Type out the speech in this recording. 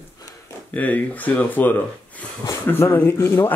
Yeah, you can sleep on the floor though. No, you know what?